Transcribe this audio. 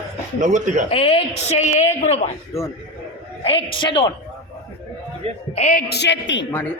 90 का? 101 रुपये. 2. 102, 103. माने.